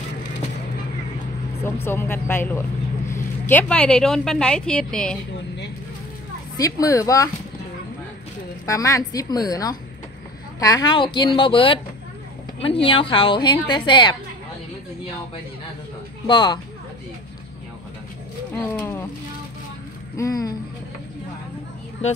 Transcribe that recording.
สมๆ กันไปโลด เก็บไว้ได้โดนปานใดทิศนี่ 10 มื้อบ่ ประมาณ 10 มื้อเนาะ ถ้าเฮากินบ่เบิด มันเหี่ยวเข้าแฮงแต่แซ่บ อันนี้มันสิเหี่ยวไปนี่นะ บ่ มันสิเหี่ยวเข้าตั้ง โอ้ ร